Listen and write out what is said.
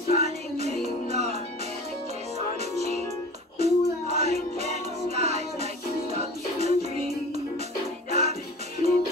Trying to get you love and a kiss on the cheek. Cotton candy skies like I'm stuck in a dream. And I've been feeling.